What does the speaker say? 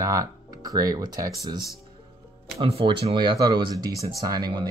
Not great with Texas. Unfortunately, I thought it was a decent signing when they